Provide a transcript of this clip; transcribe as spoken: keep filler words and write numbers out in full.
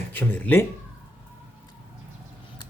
ಕ್ಷಮೆ ಇರಲಿ.